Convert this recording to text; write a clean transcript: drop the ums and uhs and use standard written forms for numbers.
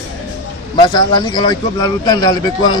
Masalah ni kalau ikut berlarutan dah lebih kurang.